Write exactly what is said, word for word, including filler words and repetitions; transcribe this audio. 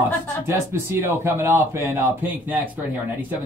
Despacito coming up and uh, Pink next right here on ninety-seven.